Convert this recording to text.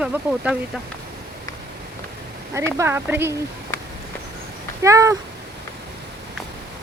बाबा पोहता बिहता. अरे बापरे, या.